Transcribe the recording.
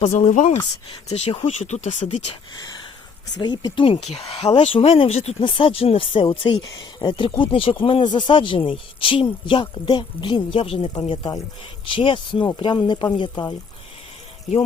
Позаливалась. Це ж я хочу тут осадити свої петуньки. Але ж у мене вже тут насаджено все. Оцей трикутничок у мене засаджений. Чим, як, де, блін, я вже не пам'ятаю. Чесно, прям не пам'ятаю.